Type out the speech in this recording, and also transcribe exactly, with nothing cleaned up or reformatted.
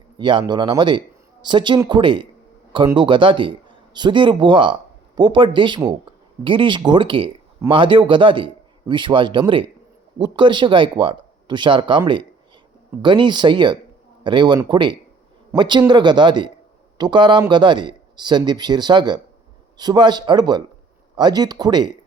या आंदोलनामध्ये सचिन खुडे, खंडू गदादे, सुधीर बुहा, पोपट देशमुख, गिरीश घोडके, महादेव गदादे, विश्वास डमरे, उत्कर्ष गायकवाड, तुषार कांबळे, गणी सय्यद, रेवण खुडे, मच्छिंद्र गदादे, तुकाराम गदादे, संदीप क्षीरसागर, सुभाष अडबल, अजित खुडे.